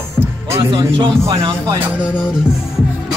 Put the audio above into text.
Want some jump on and fire.